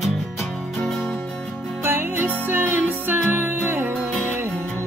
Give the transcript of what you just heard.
They same, same.